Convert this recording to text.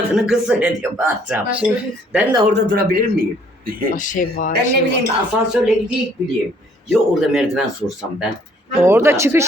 Adını kız söyle diye bağıracağım. Ben de orada durabilir miyim? Şey var. Ben ne bileyim asansörle gideyim bileyim. Ya orada merdiven sorsam ben. Orada çıkış.